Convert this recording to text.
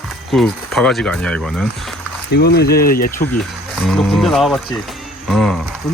그 바가지가 아니야 이거는. 이거는 이제 예초기. 너 군대 나와봤지? 어.